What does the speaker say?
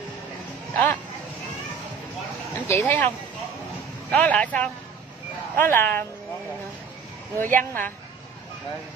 Đó, anh chị thấy không? Đó là sao? Đó là người dân mà.